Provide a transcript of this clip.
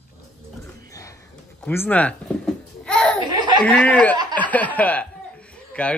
Вкусно? Как